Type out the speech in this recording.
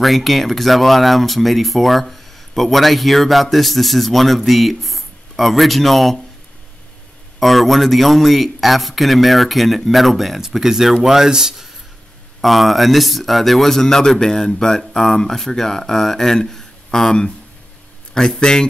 Ranking, because I have a lot of albums from '84. But what I hear about this, this is one of the original, or one of the only African American metal bands, because there was, there was another band, but I forgot. And I think.